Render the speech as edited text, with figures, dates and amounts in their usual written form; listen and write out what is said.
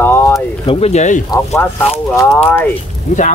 Rồi. Đụng cái gì? Không quá sâu rồi. Không sao.